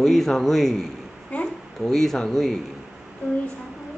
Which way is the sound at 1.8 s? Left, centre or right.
Centre.